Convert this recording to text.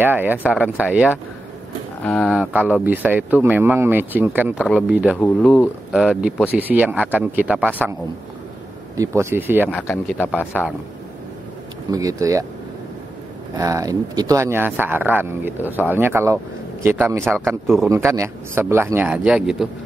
Ya, saran saya kalau bisa itu memang matchingkan terlebih dahulu di posisi yang akan kita pasang, Om. Di posisi yang akan kita pasang, begitu ya. Nah, itu hanya saran gitu. Soalnya kalau kita misalkan turunkan ya sebelahnya aja gitu.